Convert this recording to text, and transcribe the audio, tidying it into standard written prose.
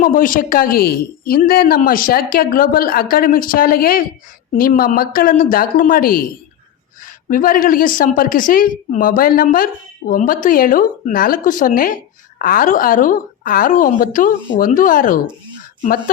ಭವಿಷ್ಯಕ್ಕಾಗಿ ಇಂದೇ ನಮ್ಮ ಶಾಕ್ಯ ಗ್ಲೋಬಲ್ ಅಕಾಡೆಮಿಕ್ ಶಾಲೆಗೆ ನಿಮ್ಮ ಮಕ್ಕಳನ್ನು ದಾಖಲು ಮಾಡಿ. ವಿವರಗಳಿಗೆ ಸಂಪರ್ಕಿಸಿ: ಮೊಬೈಲ್ ನಂಬರ್ 9740666916. ಮತ್ತು.